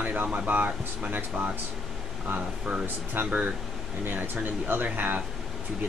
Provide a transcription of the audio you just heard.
It on my box, my next box, for September, and then I turned in the other half to get.